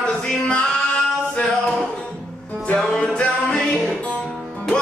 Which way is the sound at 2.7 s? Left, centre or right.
Centre.